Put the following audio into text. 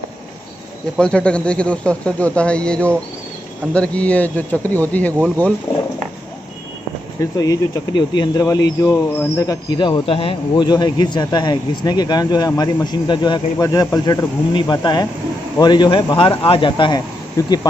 ये पल्सेटर के अंदर देखिए दोस्तों, अक्सर जो होता है ये जो अंदर की ये जो चक्री होती है गोल गोल, फिर तो ये जो चक्री होती है अंदर वाली, जो अंदर का कीड़ा होता है वो जो है घिस जाता है। घिसने के कारण जो है हमारी मशीन का जो है कई बार जो है पल्सेटर घूम नहीं पाता है और ये जो है बाहर आ जाता है, क्योंकि।